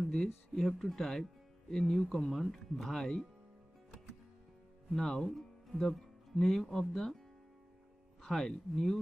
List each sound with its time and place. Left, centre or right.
0.1 s speech: centre
4.9 s speech: centre
8.2 s speech: centre